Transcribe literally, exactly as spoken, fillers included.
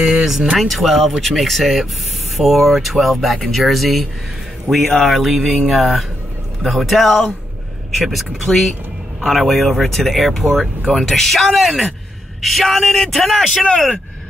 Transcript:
Is nine twelve, which makes it four twelve back in Jersey. We are leaving uh, the hotel. Trip is complete. On our way over to the airport, going to Shannon! Shannon International!